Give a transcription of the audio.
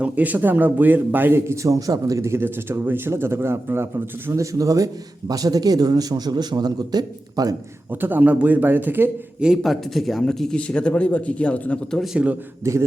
এবং এর সাথে আমরা বইয়ের বাইরে কিছু অংশ আপনাদেরকে দেখিয়ে দেওয়ার চেষ্টা করবো ইনশাল্লাহ, যাতে করে আপনারা আপনাদের ছোটো সন্তানদের সুন্দরভাবে বাসা থেকে এই ধরনের সমস্যাগুলো সমাধান করতে পারেন। অর্থাৎ আমরা বইয়ের বাইরে থেকে এই পাঠটি থেকে আমরা কী কী শেখাতে পারি বা কী কী আলোচনা করতে পারি সেগুলো দেখিয়ে।